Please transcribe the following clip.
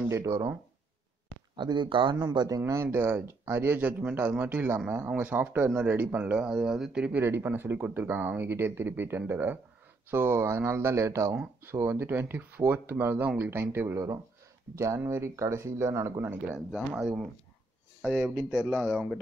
Date வரும். அதுக்கு காரணம் பார்த்தீங்கன்னா இந்த அரியர் ஜட்ஜ்மெண்ட். அது மட்டும் இல்லாமல் அவங்க சாஃப்ட்வேர் இன்னும் ரெடி பண்ணல, அது வந்து திருப்பி ரெடி பண்ண சொல்லி கொடுத்துருக்காங்க அவங்கக்கிட்டே திருப்பி டெண்டரை. ஸோ அதனால தான் லேட் ஆகும். ஸோ வந்து 24th மேலே தான் உங்களுக்கு டைம் டேபிள் வரும். ஜான்வரி கடைசியில் நடக்கும்னு நினைக்கிறேன் எக்ஸாம். அது எப்படின்னு தெரில, அது அவங்ககிட்ட.